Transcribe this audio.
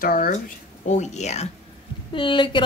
Starved. Oh yeah. Look at